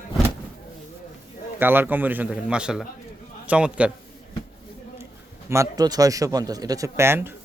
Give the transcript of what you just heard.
Colour combination দেখেন, মাশাআল্লাহ চমৎকার, মাত্র 650। এটা হচ্ছে প্যান্ট।